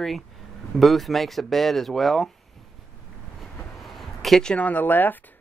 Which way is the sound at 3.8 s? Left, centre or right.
Centre.